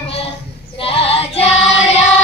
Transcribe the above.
Raja.